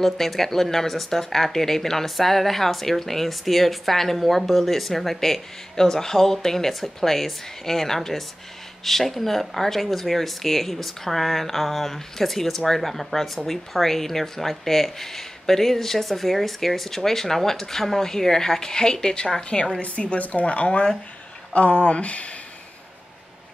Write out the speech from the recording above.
Little things, got the little numbers and stuff out there. They've been on the side of the house and everything, still finding more bullets and everything like that. It was a whole thing that took place, and I'm just shaking up. RJ was very scared. He was crying because he was worried about my brother, so we prayed and everything like that. But it is just a very scary situation. I want to come on here. I hate that y'all can't really see what's going on.